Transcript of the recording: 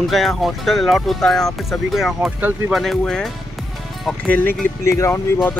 उनका यहाँ hostel allot होता है, यहाँ पे सभी को यहाँ हॉस्टल्स भी बने हुए हैं और खेलने के लिए प्लेग्राउंड भी बहुत।